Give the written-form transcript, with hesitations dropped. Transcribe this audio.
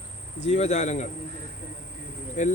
ജീവജാലങ്ങൾ.